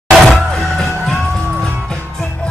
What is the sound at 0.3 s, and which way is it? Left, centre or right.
Music, centre.